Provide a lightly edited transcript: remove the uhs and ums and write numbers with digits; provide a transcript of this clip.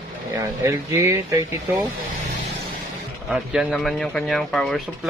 Ayan, LG 32. At yan naman yung kanyang power supply.